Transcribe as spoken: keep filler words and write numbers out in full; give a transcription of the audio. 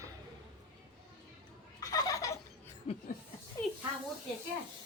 હા, મોટી કે.